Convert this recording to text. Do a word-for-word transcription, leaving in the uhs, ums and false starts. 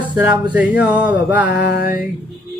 Salamat sa inyo. Bye-bye.